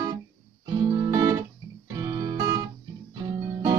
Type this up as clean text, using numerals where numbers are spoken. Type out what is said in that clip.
(no speech)